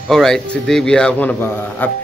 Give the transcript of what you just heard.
All right, today we have one of our